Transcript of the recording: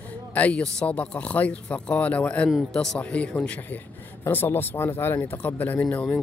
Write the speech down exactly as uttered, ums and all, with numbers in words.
أي الصدقة خير؟ فقال: وأنت صحيح شحيح. فنسأل الله سبحانه وتعالى أن يتقبل منا ومنكم.